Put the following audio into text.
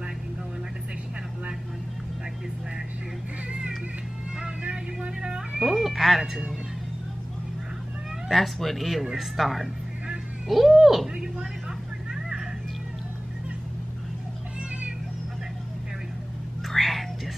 Black and gold. And like I said, she had a black one like this last year. Oh, now you want it all? Ooh, attitude. That's when it was starting. Ooh. Do you want it off or not? Okay, here we go. Brat just